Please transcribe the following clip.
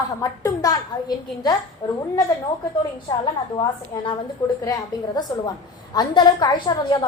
மட்டும்தான் என்கின்ற ஒரு உன்னத நோக்கத்தோடு இன்ஷா அல்லாஹ் நான் துஆ நான் வந்து கொடுக்கிறேன் அப்படிங்கிறத சொல்லுவாங்க. அந்த அளவுக்கு ஆயிஷா ரலியல்லாஹு.